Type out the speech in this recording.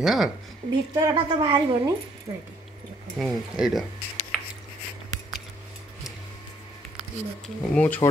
ହଁ। ଭିତରଟା ତ ବାହାରିବନି। ହୁଁ, ଏଇଟା ମୁଁ।